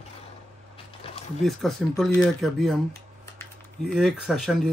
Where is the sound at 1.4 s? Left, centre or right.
Centre.